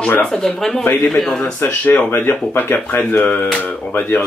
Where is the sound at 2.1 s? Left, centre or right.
Left.